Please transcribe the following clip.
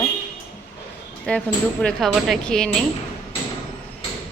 তো এখন দুপুরে খাবারটা খেয়ে নেই।